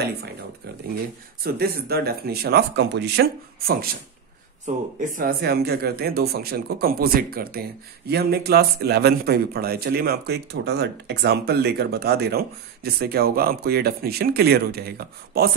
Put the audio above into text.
Value find out कर देंगे। So this is the definition of composition function. So इस तरह से हम क्या करते हैं, दो फंक्शन को कंपोजिट करते हैं। ये हमने क्लास 11th में भी पढ़ा है। चलिए मैं आपको एक छोटा सा एग्जाम्पल लेकर बता दे रहा हूं, जिससे क्या होगा, आपको ये डेफिनेशन क्लियर हो जाएगा। बहुत।